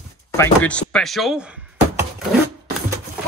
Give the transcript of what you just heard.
Banggood special.